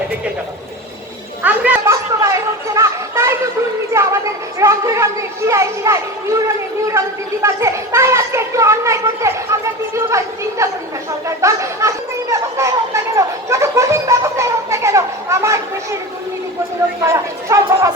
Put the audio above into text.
আমরা বাস্তবায়ন হচ্ছে না, তাই তো দুর্নীতি আমাদের রন্ধ্রে রন্ধ্রে, শিরায় শিরায়, নিউরনে নিউরনে বৃদ্ধি পাচ্ছে। তাই আজকে একটু অন্যায় করতে আমরা দ্বিতীয়বার চিন্তা করি না। সরকার দল আজকে ব্যবস্থায় হোক না কেন, যত কঠিন ব্যবস্থায় হোক না কেন, আমার দেশের দুর্নীতি প্রতিরোধ করা সম্ভব হবে।